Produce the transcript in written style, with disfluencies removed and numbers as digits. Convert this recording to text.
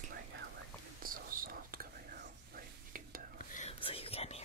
Like how like it's so soft coming out, like you can tell. So you can hear.